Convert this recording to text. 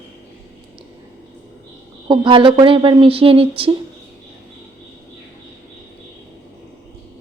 খুব ভালো করে এবার মিশিয়ে নিচ্ছি।